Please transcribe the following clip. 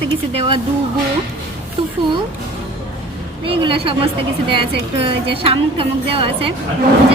কিছু দেওয়া, দুবু, তুফু, এইগুলো সমস্ত কিছু দেওয়া আছে। একটু যে শামুক টামুক দেওয়া আছে।